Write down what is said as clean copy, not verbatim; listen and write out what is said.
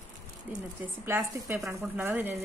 దీన్ని వచ్చేసి plastic paper అనుకుంటున్నారా, నేను.